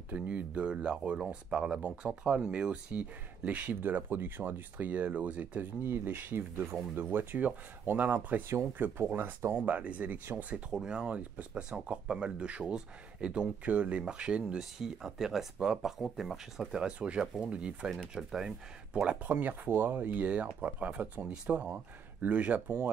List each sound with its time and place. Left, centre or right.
0.1 s speech: right
5.6 s speech: right
6.6 s speech: right
7.1 s speech: right
9.7 s speech: right
10.5 s speech: centre
11.0 s speech: right
18.1 s speech: centre
18.9 s speech: right
19.4 s speech: right